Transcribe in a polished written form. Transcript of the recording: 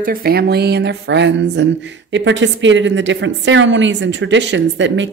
Their family and their friends, and they participated in the different ceremonies and traditions that make